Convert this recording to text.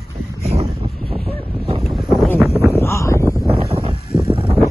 Oh my.